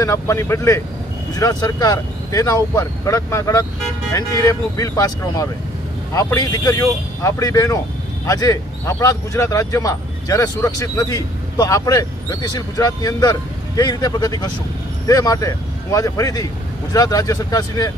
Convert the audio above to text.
આપવાની બદલે ગુજરાત સરકાર તેના ઉપર કડકમાં કડક એન્ટી રેપનું બિલ પાસ કરવામાં આવે. આપણી દીકરીઓ, આપણી બહેનો આજે આપણા જ ગુજરાત રાજ્યમાં જ્યારે સુરક્ષિત નથી, તો આપણે ગતિશીલ ગુજરાતની અંદર કઈ રીતે પ્રગતિ કરશું? તે માટે હું આજે ફરીથી ગુજરાત રાજ્ય સરકારશ્રીને.